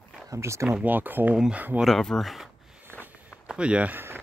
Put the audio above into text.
I'm just gonna walk home, whatever. But yeah.